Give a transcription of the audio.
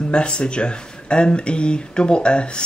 Messager. M-E-S-S.